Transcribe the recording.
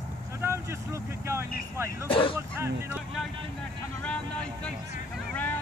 So don't just look at going this way. Look at what's happening. Nathan, now come around, Nathan. Come around.